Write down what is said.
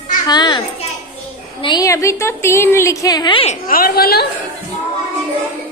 हाँ, नहीं अभी तो 3 लिखे हैं। और बोलो।